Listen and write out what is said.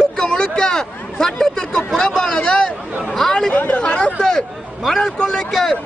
முழுக்க முழுக்க சட்டத்திற்கு புறம்பானது. ஆளுகின்ற அரசு மணல் கொள்ளைக்கு.